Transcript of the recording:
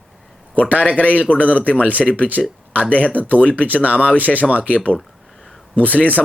കൊട്ടാരക്കരയിൽ കൊണ്ടു നിർത്തി മത്സരിപ്പിച്ച് അദ്ദേഹത്തെ തോൽപ്പിച്ച് നാമാവിശേഷമാക്കിയപ്പോൾ മുസ്ലിം.